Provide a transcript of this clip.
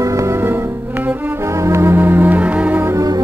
(no speech)